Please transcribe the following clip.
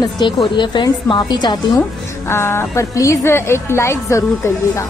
Mistake हो रही है फ्रेंड्स, माफ़ी चाहती हूँ, पर प्लीज़ एक लाइक ज़रूर करिएगा।